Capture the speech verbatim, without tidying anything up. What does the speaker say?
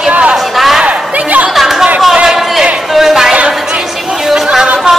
바랍니다. 민주당 선거 어덜트 앱솔 마이너스 칠십육 강성.